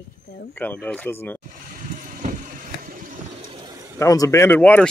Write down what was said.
Kind of does, doesn't it? That one's a banded water